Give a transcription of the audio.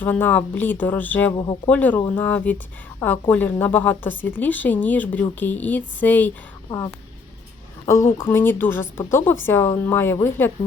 Вона блідо-рожевого кольору, навіть колір набагато світліший, ніж брюки. І цей лук мені дуже сподобався, має вигляд.